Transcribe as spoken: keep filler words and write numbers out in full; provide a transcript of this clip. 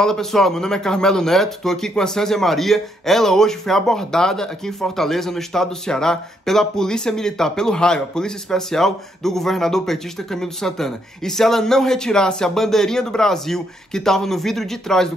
Fala pessoal, meu nome é Carmelo Neto, tô aqui com a Sânzia Maria. Ela hoje foi abordada aqui em Fortaleza, no estado do Ceará, pela Polícia Militar, pelo Raio, a Polícia Especial do governador petista Camilo Santana. E se ela não retirasse a bandeirinha do Brasil, que estava no vidro de trás do